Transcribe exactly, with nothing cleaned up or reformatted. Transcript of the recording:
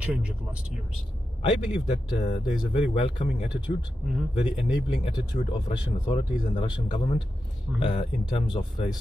Changed the last years? I believe that uh, there is a very welcoming attitude, Mm-hmm. very enabling attitude of Russian authorities and the Russian government Mm-hmm. uh, in terms of uh,